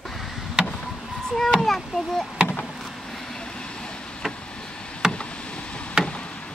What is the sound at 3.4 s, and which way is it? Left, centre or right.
Train, centre.